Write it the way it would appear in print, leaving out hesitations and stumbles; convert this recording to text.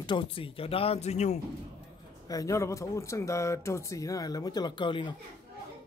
Trâu chỉ cho đa dư nhu nhớ là bắt đầu chân đã trâu chỉ này là mới cho là cơ đi nó.